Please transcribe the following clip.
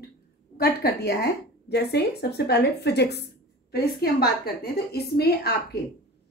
Cut कर दिया है। जैसे सबसे पहले फिजिक्स की हम बात करते हैं तो इसमें आपके